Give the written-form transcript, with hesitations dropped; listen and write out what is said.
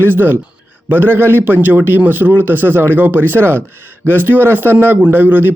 Police दल भद्रकाली, पंचवटी, म्हसरूळ तसंच आडगाव परिसरात गस्तीवर असताना गुंडाविरोधी.